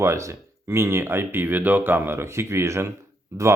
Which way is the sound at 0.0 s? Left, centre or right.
Right.